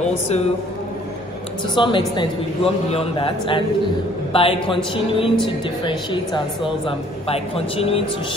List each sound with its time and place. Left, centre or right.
1.8 s a woman's voice: centre